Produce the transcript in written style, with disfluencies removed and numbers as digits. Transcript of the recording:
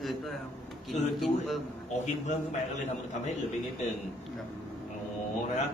อืดด้วยครับกิน อืดด้วย เพิ่ม อ๋อกินเพิ่มขึ้นไปก็เลยทำให้อืดไปนิดนึง ครับ โอ้นะ